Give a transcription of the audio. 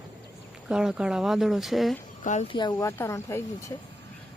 કાળા કાળા વાદળો છે. કાલથી આવું વાતાવરણ થઈ ગયું છે.